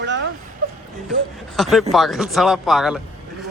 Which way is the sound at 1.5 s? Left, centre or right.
Centre.